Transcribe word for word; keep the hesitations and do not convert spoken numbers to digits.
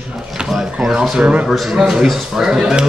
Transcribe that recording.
But and also versus Elise Sparkle build.